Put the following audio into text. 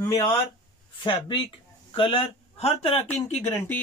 म्यार, fabric, colour, हर तरह की इनकी गारंटी।